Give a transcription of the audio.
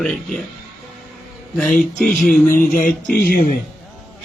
এটা দায়িত্ব হিসেবে, মানে দায়িত্ব হিসেবে।